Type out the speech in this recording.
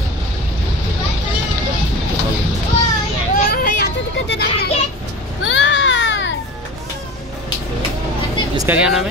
इसका क्या नाम है?